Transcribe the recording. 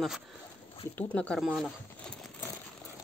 И тут на карманах.